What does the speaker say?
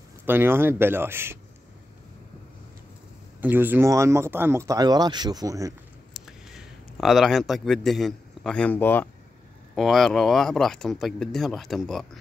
أعطوني اياهن ببلاش. يجوز مو المقطع، المقطع اللي وراه تشوفونهن. هذا راح ينطق بالدهن، راح ينباع، وهاي الرواعب راح تنطق بالدهن، راح تنباع.